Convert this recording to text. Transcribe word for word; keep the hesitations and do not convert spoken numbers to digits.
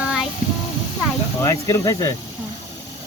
Ice cream দিছে, ice cream খাইছে।